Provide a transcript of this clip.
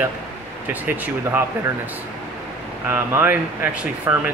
Just hits you with the hop bitterness. Mine actually fermented.